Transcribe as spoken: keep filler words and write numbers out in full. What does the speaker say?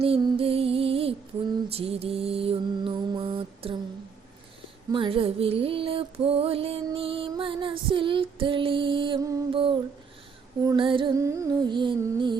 നിന്റെ ഈ പുഞ്ചിരിയൊന്നു മാത്രം. മഴവില്ല് പോലെ നീ മനസ്സിൽ തെളിയുമ്പോൾ ഉണരുന്നു എന്നിൽ.